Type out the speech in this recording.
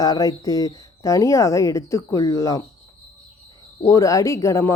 அரைத்து தனியாக எடுத்துக்கொள்ளலாம். ஒரு அடி கனமாக.